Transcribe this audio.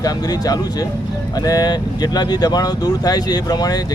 કામગીરી ચાલુ છે અને જેટલા બી દબાણો દૂર થાય છે એ પ્રમાણે.